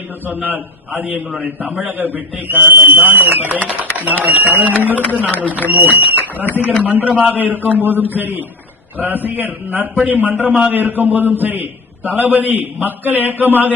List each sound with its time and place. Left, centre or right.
0.3 s a man's voice: right
3.8 s a sound: right
4.2 s a man's voice: right